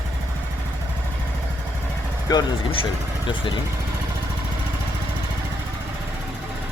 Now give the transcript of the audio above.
Gördüğünüz gibi şöyle göstereyim.